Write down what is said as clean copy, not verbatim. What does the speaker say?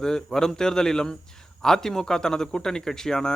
வரும் தேர்தலிலும் அதிமுக தனது கூட்டணி கட்சியான